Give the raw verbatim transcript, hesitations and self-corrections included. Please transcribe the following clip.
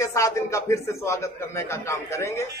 के साथ इनका फिर से स्वागत करने का काम करेंगे।